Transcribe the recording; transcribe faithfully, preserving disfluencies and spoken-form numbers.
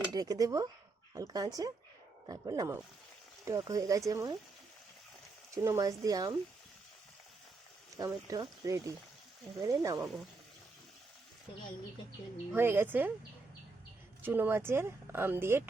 ঢেকে দেবো হালকা আঁচে, তারপর নামাবো। টক হয়ে গেছে আমার চুনো মাছ দিয়ে আম, আমের টক রেডি। এবারে নামাবো। হয়ে গেছে চুনো মাছের আম দিয়ে।